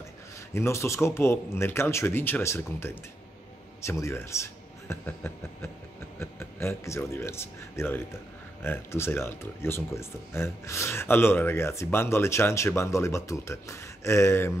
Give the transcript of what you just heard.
Il nostro scopo nel calcio è vincere e essere contenti. Siamo diversi. Che siamo diversi, di la verità. Tu sei l'altro, io sono questo. Allora ragazzi, bando alle ciance, bando alle battute.